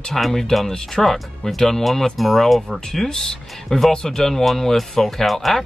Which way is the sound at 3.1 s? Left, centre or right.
Centre.